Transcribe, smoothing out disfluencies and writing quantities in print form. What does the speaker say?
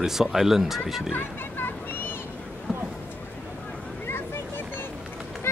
Resort island actually.